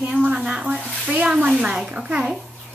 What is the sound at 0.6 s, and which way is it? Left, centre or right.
Speech, right.